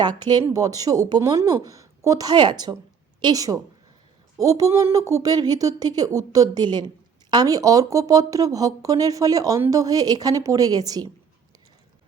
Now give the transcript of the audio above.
ডাকলেন, বৎস উপমন্যু, কোথায় আছো? এসো। উপমন্যু কূপের ভিতর থেকে উত্তর দিলেন, আমি অর্কপত্র ভক্ষণের ফলে অন্ধ হয়ে এখানে পড়ে গেছি।